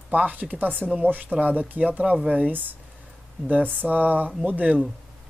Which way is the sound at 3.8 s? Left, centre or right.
Right.